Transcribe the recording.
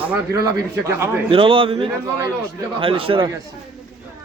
Ama bir ola bir şey yaptı. Birol abi mi? Hayırlı işler abi.